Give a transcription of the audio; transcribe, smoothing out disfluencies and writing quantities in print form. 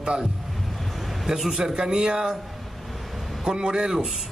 De su cercanía con Morelos.